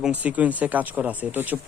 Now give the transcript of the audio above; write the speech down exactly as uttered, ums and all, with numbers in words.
এবং সিকোয়েন্সে কাজ করা আছে। এটা হচ্ছে।